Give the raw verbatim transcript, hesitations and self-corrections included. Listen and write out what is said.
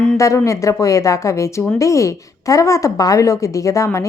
అందరూ నిద్రపోయేదాకా వేచి ఉండి తర్వాత బావిలోకి దిగదామని.